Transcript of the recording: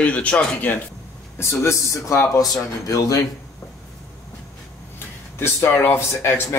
You the truck again. And so this is the Cloudbuster I've been building. This started off as an X